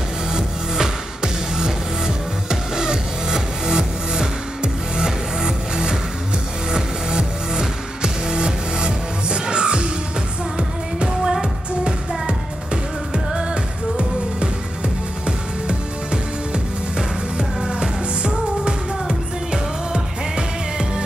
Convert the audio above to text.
See outside and you acted like your blood flow. So my love's in your hand.